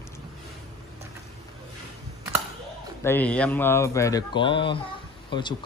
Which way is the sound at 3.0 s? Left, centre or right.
Centre.